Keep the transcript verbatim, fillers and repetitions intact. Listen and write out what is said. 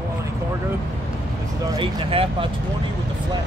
Quality cargo. This is our eight and a half by twenty with the flat.